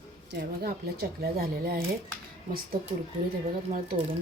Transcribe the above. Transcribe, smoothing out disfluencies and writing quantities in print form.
हे बघा, आपल्या चकल्या झालेल्या आहेत मस्त कुरकुरीत. हे बघा, तुम्हाला तोडून.